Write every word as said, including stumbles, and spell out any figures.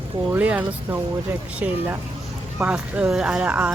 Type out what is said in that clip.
പൊളിയാണ് സ്നോ, ഒരു രക്ഷയില്ല.